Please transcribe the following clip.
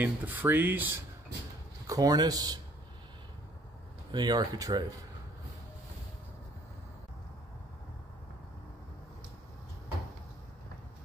The frieze, the cornice, and the architrave.